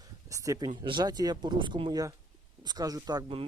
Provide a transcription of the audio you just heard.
Степень сжатия по-русскому я скажу так, бо.